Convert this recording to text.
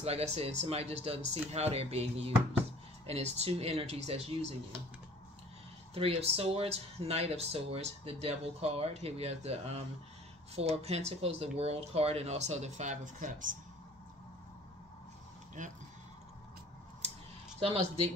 Like I said, somebody just doesn't see how they're being used. And it's two energies that's using you. Three of Swords, Knight of Swords, the Devil card. Here we have the Four of Pentacles, the World card, and also the Five of Cups. Yep. So I must dig.